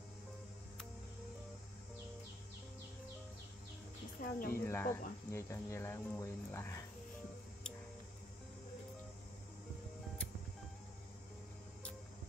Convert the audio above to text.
ម្សៅខ្ញុំ 2ដុល្លារនិយាយចង់និយាយឡើង1ដុល្លារ។